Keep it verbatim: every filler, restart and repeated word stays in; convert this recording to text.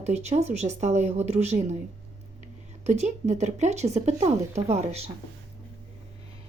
Той час вже стала його дружиною. Тоді нетерпляче запитали товариша.